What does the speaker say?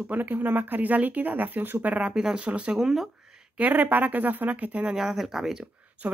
Supone que es una mascarilla líquida de acción súper rápida en solo segundos que repara aquellas zonas que estén dañadas del cabello.